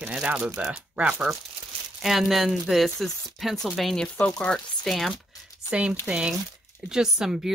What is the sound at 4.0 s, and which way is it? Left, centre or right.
Speech, centre.